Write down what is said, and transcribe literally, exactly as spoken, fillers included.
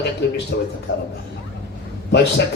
निष्ठ व्हायचं कारण आहे. पैसा.